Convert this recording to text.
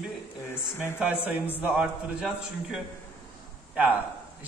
Simental sayımızı da arttıracağız çünkü ya.